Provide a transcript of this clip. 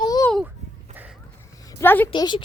Oo. Birazcık değişik.